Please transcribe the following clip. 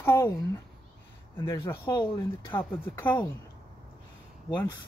Cone, and there's a hole in the top of the cone. Once